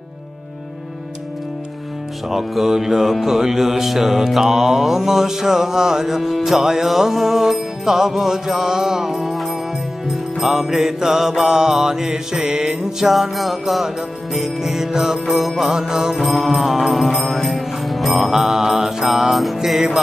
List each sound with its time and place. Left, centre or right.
2.2 s music: centre
13.1 s music: centre
15.7 s music: centre
16.2 s music: centre